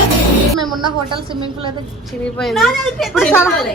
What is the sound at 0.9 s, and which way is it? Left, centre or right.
Speech, centre.